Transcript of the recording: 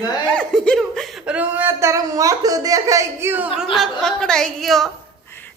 રૂમે તારું માથું દેખાઈ ગયું, રૂમે પકડાઈ ગયો.